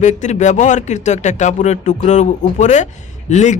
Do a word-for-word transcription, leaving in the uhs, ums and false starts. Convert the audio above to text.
ব্যক্তির ব্যবহারকৃত একটা কাপড়ের টুকরোর উপরে লিখ।